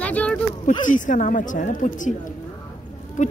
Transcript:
पुच्ची इसका नाम अच्छा है ना, पुच्ची।